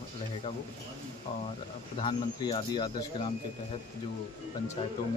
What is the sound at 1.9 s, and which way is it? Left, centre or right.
Speech, centre.